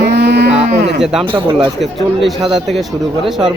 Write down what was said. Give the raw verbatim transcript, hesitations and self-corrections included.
আহ, উনি যে দামটা বললো আজকে চল্লিশ হাজার থেকে শুরু করে সর্ব।